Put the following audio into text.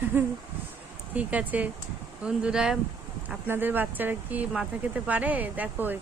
ঠিক আছে বন্ধুরা, আপনাদের বাচ্চারা কি মাথা খেতে পারে? দেখো।